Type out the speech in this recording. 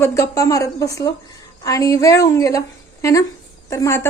गप्पा मारत बसलो आणि वेळ होऊन गेला है ना. तर मग आता.